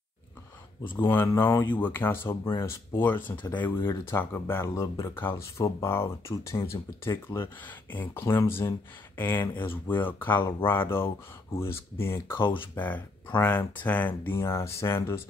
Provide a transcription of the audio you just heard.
What's going on? You with Council Brand Sports, and today we're here to talk about a little bit of college football and two teams in particular, in Clemson and as well Colorado, who is being coached by primetime Deion Sanders.